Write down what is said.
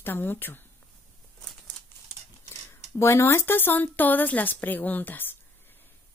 Mucho. Bueno, estas son todas las preguntas.